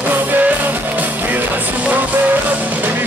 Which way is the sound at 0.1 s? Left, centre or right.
Right.